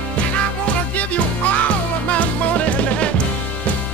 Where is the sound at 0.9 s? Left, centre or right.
Left.